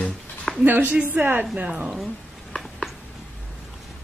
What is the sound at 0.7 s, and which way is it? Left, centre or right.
Speech, right.